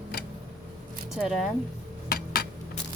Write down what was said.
Charan.